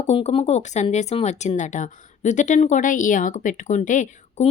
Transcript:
కుంకుమకు ఒక సందేశం వచ్చిందట. నుదుటను కూడా ఈ ఆకు పెట్టుకుంటే.